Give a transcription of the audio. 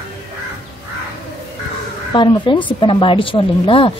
பாருங்கள் ஃப்ரெண்ட்ஸ், இப்போ நம்ம அடித்தோம் இல்லைங்களா?